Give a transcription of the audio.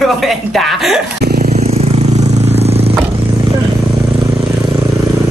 Dah.